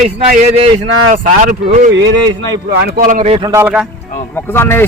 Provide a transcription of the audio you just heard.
వేసినా ఏది వేసినా సార్, ఇప్పుడు ఏది వేసినా ఇప్పుడు అనుకూలంగా రేటు ఉండాలిగా. మొక్కజొన్న.